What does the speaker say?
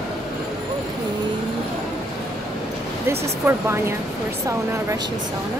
Okay. This is for banya, for sauna, Russian sauna.